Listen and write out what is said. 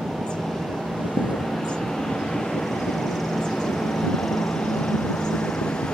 (no speech)